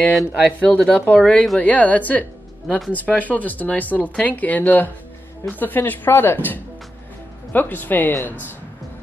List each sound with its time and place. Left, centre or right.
0.5 s speech: centre
1.6 s speech: centre